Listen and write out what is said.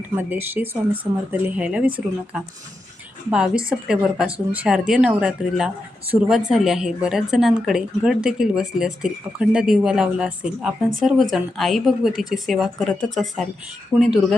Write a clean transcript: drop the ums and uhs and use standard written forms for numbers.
मध्ये श्री स्वामी समर्थ लिहायला विसरू नका. 22 सप्टेंबरपासून शारदीय नवरात्रीला सुरुवात झाली आहे. बऱ्याच जणांकडे घट देखील बसले असतील, अखंड दिवा लावला असेल. आपण सर्वजण आई भगवतीची सेवा करतच असाल. कुणी दुर्गा.